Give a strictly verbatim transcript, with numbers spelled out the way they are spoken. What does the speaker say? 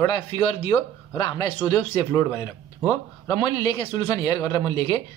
एउटा फिगर दियो र हामीलाई सोध्यो सेफ लोड भनेर हो। र मैले लेखेँ सोल्युसन here गरेर मैले लेखेँ।